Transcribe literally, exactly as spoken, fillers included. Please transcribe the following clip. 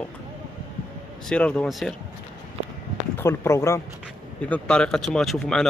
سير رضوان سير، دخل ال programme. إذا الطريقة نتوما غتشوفوا معنا.